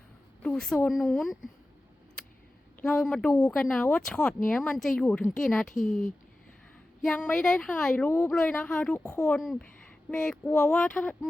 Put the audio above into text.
ดูโซนนู้น เรามาดูกันนะว่าช็อตเนี้ยมันจะอยู่ถึงกี่นาที ยังไม่ได้ถ่ายรูปเลยนะคะทุกคน เมย์กลัวว่าถ้า